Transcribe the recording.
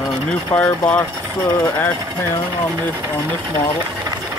New firebox ash pan on this model.